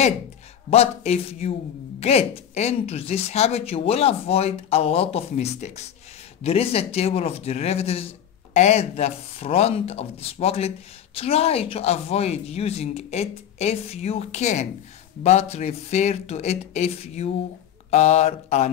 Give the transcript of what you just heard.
But if you get into this habit, you will avoid a lot of mistakes. There is a table of derivatives at the front of this booklet. Try to avoid using it if you can, but refer to it if you are.